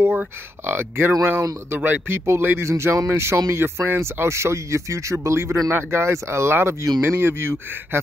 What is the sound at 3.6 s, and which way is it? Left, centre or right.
Speech, right.